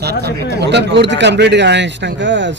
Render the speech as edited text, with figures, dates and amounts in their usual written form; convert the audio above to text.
మొత్తం పూర్తి కంప్లీట్గా చేసినాక.